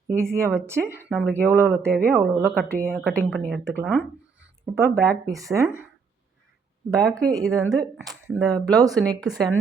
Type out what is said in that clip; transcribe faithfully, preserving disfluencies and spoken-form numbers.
ஈஸியாக வச்சு நம்மளுக்கு எவ்வளோ எவ்வளோ தேவையோ அவ்வளோ எவ்வளோ கட்டி கட்டிங் பண்ணி எடுத்துக்கலாம். இப்போ back piece, bag இது வந்து இந்த ப்ளவுஸு நெக்கு சென்.